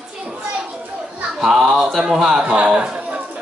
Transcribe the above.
好，再摸他的头。